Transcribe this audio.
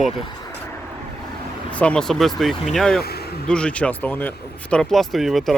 Сам особисто їх міняю дуже часто. Вони фторопластові витирають.